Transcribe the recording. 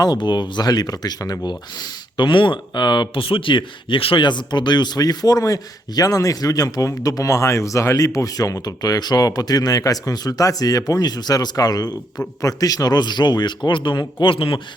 Було, взагалі практично не було. Тому, по суті, якщо я продаю свої форми, я на них людям допомагаю взагалі по всьому. Тобто, якщо потрібна якась консультація, я повністю все розкажу. Практично розжовуєш кожному.